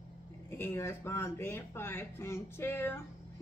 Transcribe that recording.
He was born 3/5/22.